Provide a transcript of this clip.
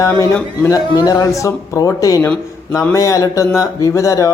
വിറ്റാമിനും മിനറൽസും പ്രോട്ടീനും നമ്മെ അലട്ടുന്ന വിവിധ.